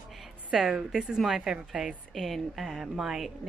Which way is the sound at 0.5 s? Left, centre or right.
Centre.